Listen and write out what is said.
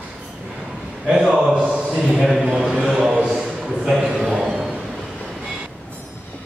As I was sitting having my meal, I was reflecting a lot.